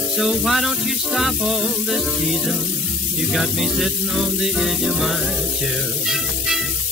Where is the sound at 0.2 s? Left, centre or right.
Centre.